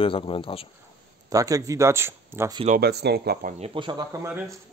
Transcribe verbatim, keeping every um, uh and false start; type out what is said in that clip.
Za komentarze. Tak jak widać, na chwilę obecną klapa nie posiada kamery.